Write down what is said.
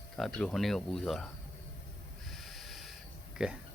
ဒါသူတို့ဟိုနေ့ကိုပူဇော်တာကဲ။